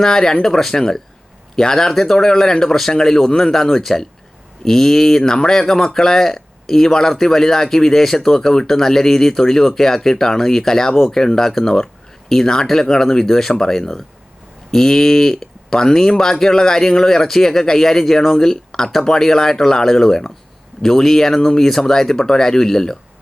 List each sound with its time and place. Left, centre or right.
0.0 s speech: centre